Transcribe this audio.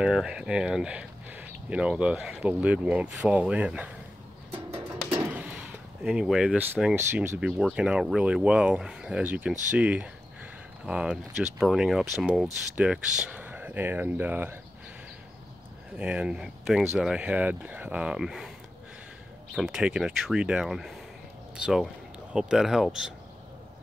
There, and you know, the lid won't fall in. Anyway, this thing seems to be working out really well, as you can see, just burning up some old sticks and things that I had from taking a tree down. So hope that helps.